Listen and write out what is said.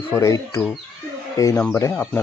482 এই নাম্বারে আপনারা।